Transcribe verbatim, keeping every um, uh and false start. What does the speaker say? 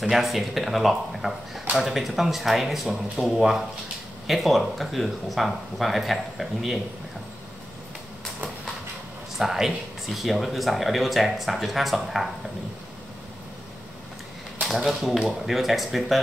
สัญญาณเสียงที่เป็นอนาล็อกนะครับ เราจะเป็นจะต้องใช้ในส่วนของตัว headphone ก็คือหูฟังหูฟัง iPad แบบนี้นี่เองนะครับ สายสีเขียวก็คือสาย Audio Jack สามจุดห้า สอง ทางแบบนี้ แล้วก็ตัว Audio Jack Splitter.